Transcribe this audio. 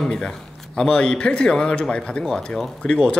합니다. 아마 이 펠트 영향을 좀 많이 받은 것 같아요. 그리고.